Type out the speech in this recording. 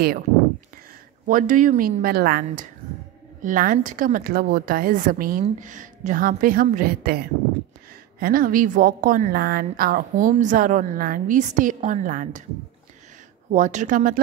Air. What do you mean by land? Land का मतलब होता है ज़मीन जहाँ पे हम रहते हैं, है ना। We walk on land, our homes are on land, we stay on land. Water का मतलब